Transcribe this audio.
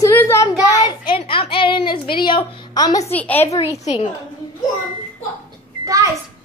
As soon as I'm done and I'm editing this video, I'm going to see everything. Guys.